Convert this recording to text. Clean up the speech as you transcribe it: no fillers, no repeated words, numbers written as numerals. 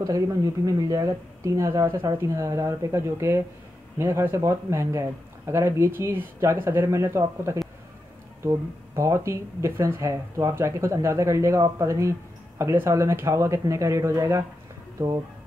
तकरीबन यूपी में मिल जाएगा 3000 से 3500 रुपये का, जो कि मेरे ख्याल से बहुत महंगा है। अगर आप ये चीज़ जाके सदर में लें तो आपको तकरीबन तो बहुत ही डिफरेंस है। तो आप जाके खुद अंदाज़ा कर लीजिएगा, आप पता नहीं अगले सालों में क्या होगा, कितने का रेट हो जाएगा। तो।